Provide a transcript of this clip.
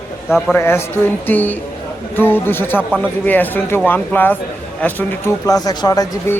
তারপরে S22 256 GB, S21 plus, S22 plus 128 GB.